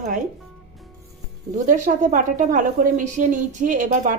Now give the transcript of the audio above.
হয়। দুধের সাথে বাটারটা ভালো করে মিশিয়ে নিয়েছি। এবার।